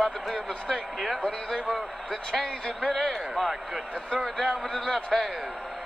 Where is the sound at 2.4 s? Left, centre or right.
Left.